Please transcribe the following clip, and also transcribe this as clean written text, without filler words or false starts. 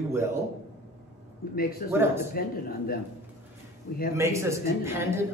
Will. It makes us more dependent on them. We have makes us dependent.